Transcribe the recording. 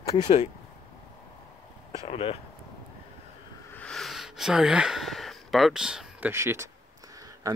Can you see? It's over there. So yeah, boats, they're shit. And